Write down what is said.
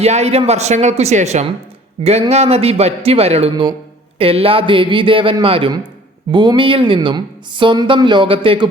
5000 വർഷങ്ങൾക്കു ശേഷം ഗംഗാനദി വറ്റി വരളുന്നു. എല്ലാ ദേവീദേവന്മാരും ഭൂമിയിൽ നിന്നും സ്വന്തം ലോകത്തേക്ക്.